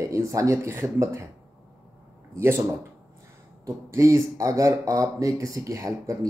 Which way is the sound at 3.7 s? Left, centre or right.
Right.